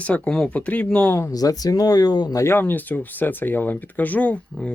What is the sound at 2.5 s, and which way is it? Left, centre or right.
Speech, left.